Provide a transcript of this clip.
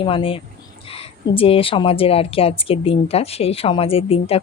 মানে যে সমাজের আর কি আজকের দিনটা, সেই সমাজের দিনটা।